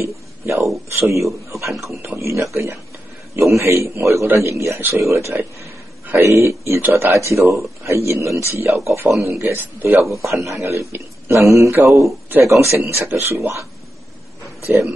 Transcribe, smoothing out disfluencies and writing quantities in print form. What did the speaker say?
有需要、有貧窮同軟弱嘅人。勇氣，我哋覺得仍然係需要嘅，就係喺現在大家知道喺言論自由各方面嘅都有個困難嘅裏邊，能夠即係講誠實嘅説話，即係。